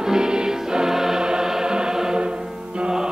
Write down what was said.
We serve.